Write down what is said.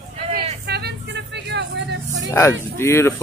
Okay, Kevin's gonna figure out where they're putting That's beautiful.